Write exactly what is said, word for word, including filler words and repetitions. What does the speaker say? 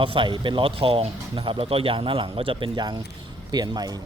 เราใส่เป็นล้อทองนะครับ แล้วก็ยางหน้าหลังก็จะเป็นยางเปลี่ยนใหม่